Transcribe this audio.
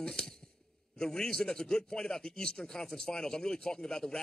The reason that's a good point about the Eastern Conference Finals, I'm really talking about the